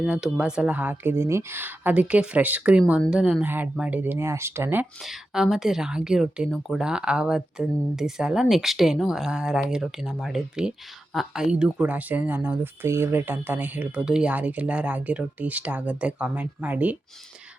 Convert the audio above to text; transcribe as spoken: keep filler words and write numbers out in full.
ತುಂಬ ಸಲ ಹಾಕಿದ್ದೀನಿ. ಅದಕ್ಕೆ ಫ್ರೆಶ್ ಕ್ರೀಮ್ ಒಂದು ನಾನು ಆ್ಯಡ್ ಮಾಡಿದ್ದೀನಿ ಅಷ್ಟೇ. ಮತ್ತು ರಾಗಿ ರೊಟ್ಟಿನೂ ಕೂಡ ಆವತ್ತಿನ ದಿವಸ ಅಲ್ಲ, ನೆಕ್ಸ್ಟ್ ಡೇನು ರಾಗಿ ರೊಟ್ಟಿನ ಮಾಡಿದ್ವಿ. ಇದು ಕೂಡ ಅಷ್ಟೇ ನನ್ನ ಒಂದು ಫೇವ್ರೆಟ್ ಅಂತಲೇ ಹೇಳ್ಬೋದು. ಯಾರಿಗೆಲ್ಲ ರಾಗಿ ರೊಟ್ಟಿ ಇಷ್ಟ ಆಗುತ್ತೆ ಕಾಮೆಂಟ್ ಮಾಡಿ.